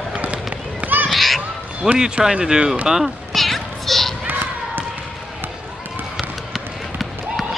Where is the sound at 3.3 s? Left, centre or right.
Centre.